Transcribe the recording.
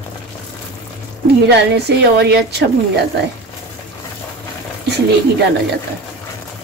घी डालने से और ये अच्छा भुन जाता है, इसलिए घी डाला जाता है।